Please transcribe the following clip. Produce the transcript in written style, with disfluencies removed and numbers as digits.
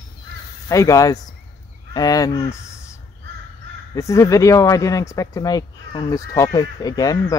Hey guys, and this is a video I didn't expect to make on this topic again, but